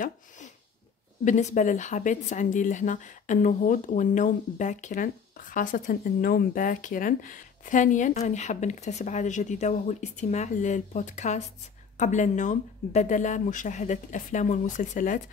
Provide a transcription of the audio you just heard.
بالنسبة لل habits عندي لهنا النهوض والنوم باكرا، خاصة النوم باكرا. ثانيا أنا حابة نكتسب عادة جديدة وهو الاستماع للبودكاست قبل النوم بدل مشاهدة الأفلام والمسلسلات.